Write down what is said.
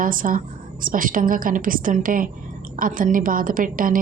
స్పష్టంగా కనిపిస్తుంటే అతన్ని బాధ పెట్టానే.